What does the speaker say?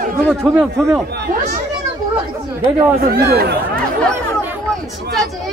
그리고 조명. 뭐 심해는 보러 왔지. 내려와서 위로. 진짜지.